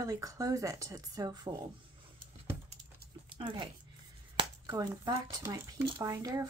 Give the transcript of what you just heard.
Really close it, it's so full. Okay, going back to my pink binder.